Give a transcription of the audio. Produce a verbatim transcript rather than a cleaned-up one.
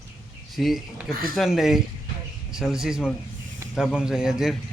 Si Kapitan day Salsis magtabang sa iya, Jer.